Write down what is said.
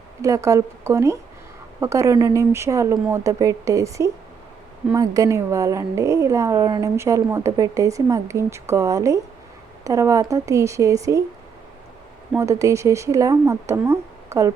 ఇలా కలుపుకొని ఒక 2 నిమిషాలు మూత పెట్టేసి మగ్గనివ్వాలండి. ఇలా 2 నిమిషాలు మూత పెట్టేసి మగ్గించుకోవాలి. తర్వాత తీసేసి మూత తీసేసి ఇలా మొత్తము కలుపు.